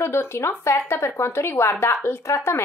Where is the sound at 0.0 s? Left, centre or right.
Left.